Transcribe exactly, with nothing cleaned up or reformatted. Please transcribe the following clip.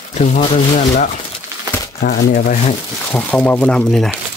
ถึงฮอดถึงเฮือนแล้ว อ่าอันนี้เอาไปให้ของของบ่าวบุญนำอันนี้นะ